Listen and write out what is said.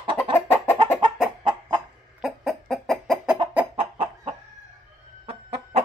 (no speech)